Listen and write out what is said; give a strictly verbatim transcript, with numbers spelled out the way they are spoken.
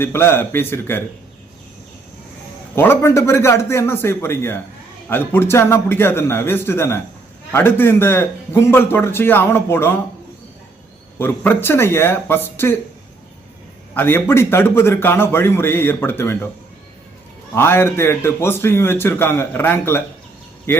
சந்திப்புல பேசியிருக்காரு. கொலை பண்ணிட்ட பிறகு அடுத்து என்ன செய்ய போறீங்க? அது பிடிச்சா என்ன, பிடிக்காதுன்னா வேஸ்ட் தானே. அடுத்து இந்த கும்பல் தொடர்ச்சியை அவனை போடும். ஒரு பிரச்சனையை ஃபர்ஸ்ட் அதை எப்படி தடுப்பதற்கான வழிமுறையை ஏற்படுத்த வேண்டும். ஆயிரத்தி எட்டு போஸ்டிங் வச்சிருக்காங்க ரேங்க்ல.